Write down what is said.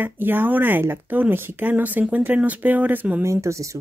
Y ahora el actor mexicano se encuentra en los peores momentos de su